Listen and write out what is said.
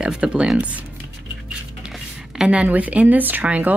Of the balloons. And then within this triangle,